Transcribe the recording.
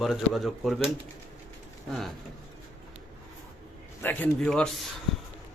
যোগাযোগ করবেন। হ্যাঁ, দেখেন ভিউয়ার্স।